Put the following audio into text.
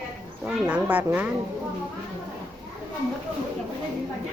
ซอหนังบาดงาน.